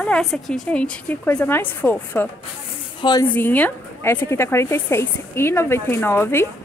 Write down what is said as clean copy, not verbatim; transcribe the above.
Olha essa aqui, gente, que coisa mais fofa. Rosinha. Essa aqui tá R$ 46,99.